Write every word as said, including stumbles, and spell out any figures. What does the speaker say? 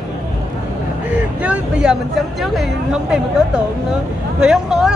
Chứ bây giờ mình chấm trước thì không tìm được đối tượng nữa. Thì không hứa.